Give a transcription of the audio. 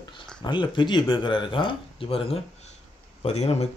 நல்ல பெரிய பேக்கராக இருக்கான். இது பாருங்கள், பார்த்தீங்கன்னா.